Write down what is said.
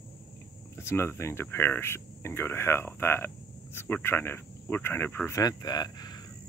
It's another thing to perish and go to hell. We're trying to prevent that.